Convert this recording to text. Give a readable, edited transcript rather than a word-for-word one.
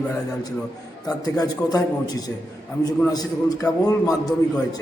বেড়াজাল ছিল, তার থেকে আজ কোথায় পৌঁছেছে। আমি যখন আসি তখন কেবল মাধ্যমিক হয়েছে।